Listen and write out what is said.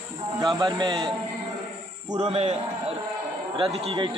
गांबर में पूर्व में रद्द की गई।